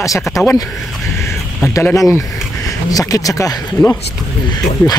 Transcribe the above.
Sa katawan. Nagdala ng sakit sa ano? Yung